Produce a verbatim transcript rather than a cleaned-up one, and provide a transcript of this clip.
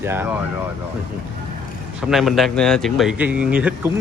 Dạ. Rồi rồi rồi. Hôm nay mình đang uh, chuẩn bị cái nghi thức cúng.